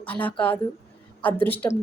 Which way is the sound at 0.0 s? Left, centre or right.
Centre.